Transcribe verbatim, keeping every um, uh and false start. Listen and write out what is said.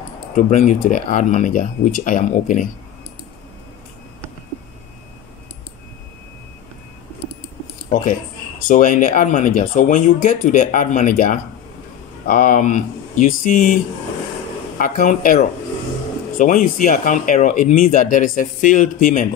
To bring you to the ad manager, which I am opening. Okay, so we're in the ad manager. So when you get to the ad manager, um, you see account error. So when you see account error, it means that there is a failed payment.